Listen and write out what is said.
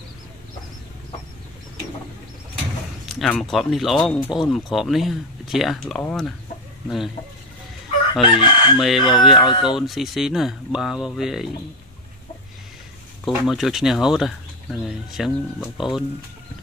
អាមួយគ្រាប់នេះល្អបងប្អូន មួយគ្រាប់នេះជាល្អណាហ្នឹងហើយ។ ហើយមេរបស់វាឲ្យកូនស៊ីស៊ីណា បារបស់វាអីកូនមកជួយឈ្នះរហូតហ្នឹងហើយ។ អញ្ចឹងបងប្អូន។